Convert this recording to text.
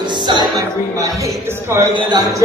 Inside my dream, I hate this car that I'm.